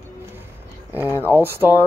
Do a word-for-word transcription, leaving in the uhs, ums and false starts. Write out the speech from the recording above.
And All-Star.